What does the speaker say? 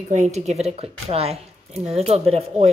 We're going to give it a quick fry in a little bit of oil.